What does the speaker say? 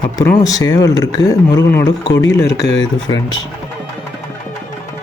அப்புறம் சேவல் இருக்குது, முருகனோட கொடியில் இருக்க இது ஃப்ரெண்ட்ஸ்.